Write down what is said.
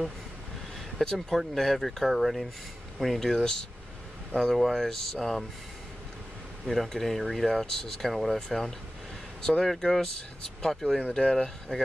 It's important to have your car running when you do this, otherwise you don't get any readouts, is kind of what I found. So there it goes, it's populating the data. I got